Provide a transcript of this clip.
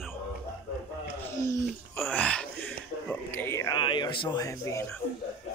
Okay, you're so heavy now.